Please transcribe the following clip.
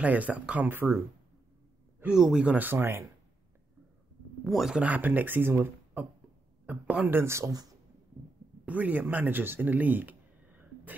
Players that have come through. Who are we going to sign? What is going to happen next season with an abundance of brilliant managers in the league?